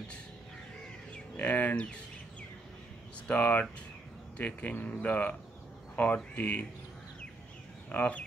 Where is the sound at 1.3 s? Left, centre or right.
Left.